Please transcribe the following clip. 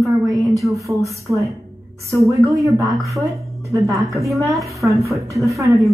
Our way into a full split. So wiggle your back foot to the back of your mat, front foot to the front of your